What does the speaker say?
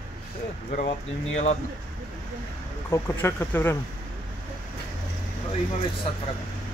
Verovatno im nije ladno. Koliko čekate vremena? Pa ima već sat vremena.